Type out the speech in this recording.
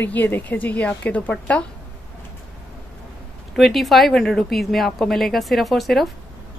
ये देखें जी, ये आपके दुपट्टा 2500 रुपीज़ में आपको मिलेगा सिर्फ और सिर्फ।